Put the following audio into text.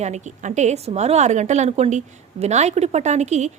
అంటే సుమారు 6 గంటలు అనుకోండి, వినాయకుడి పటానికి.